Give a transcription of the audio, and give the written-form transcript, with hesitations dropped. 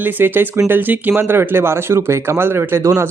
46 क्विंटलची. किमान दर भेटले 1200 रुपये, कमाल दर भेटले 2000.